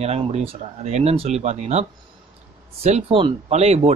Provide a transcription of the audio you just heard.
இறங்க முடியும்னு சொல்கிறாங்க. அது என்னன்னு சொல்லி பார்த்தீங்கன்னா, செல்ஃபோன் பழைய போர்டு.